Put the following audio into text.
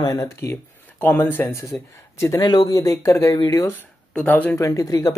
मेहनत की है कॉमन सेंस से। जितने लोग ये देख कर गए वीडियोस, 2023 का।